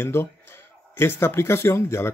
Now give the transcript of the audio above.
Esta aplicación ya la